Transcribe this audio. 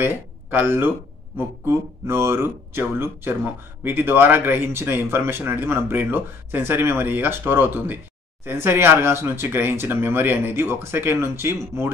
కళ్ళు, ముక్కు, నోరు, చెవులు, చర్మం వీటి ద్వారా గ్రహించిన ఇన్ఫర్మేషన్ అనేది మన బ్రెయిన్లో సెన్సరీ మెమరీగా స్టోర్ అవుతుంది. సెన్సరీ ఆర్గాన్స్ నుంచి గ్రహించిన మెమరీ అనేది 1 సెకండ్ నుంచి 3